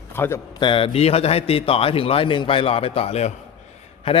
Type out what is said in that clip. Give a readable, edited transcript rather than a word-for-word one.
เขาจะแต่ดีเขาจะให้ตีต่อให้ถึง100ไปรอไปต่อเร็ว ให้ได้